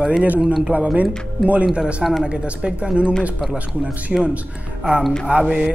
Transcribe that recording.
Boadella és un enclavament molt interessant en aquest aspecte, no només per les connexions amb AVE,